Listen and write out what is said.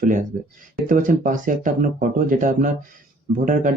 চলে আসবে। দেখতে পাচ্ছেন পাশে একটা আপনার ফটো, যেটা আপনার ভোটার কার্ড।